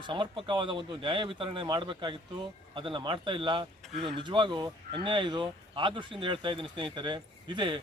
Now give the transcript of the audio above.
ಸಮರ್ಪಕವಾದ ಒಂದು ನ್ಯಾಯ ವಿತರಣೆ ಮಾಡಬೇಕಾಗಿತ್ತು, ಅದನ್ನು ಮಾಡ್ತಾ ಇಲ್ಲ. ಇದು ನಿಜವಾಗೂ ಅನ್ಯಾಯ ಇದು. ಆ ದೃಷ್ಟಿಯಿಂದ ಹೇಳ್ತಾ ಇದ್ದೀನಿ ಸ್ನೇಹಿತರೆ. ಇದೇ.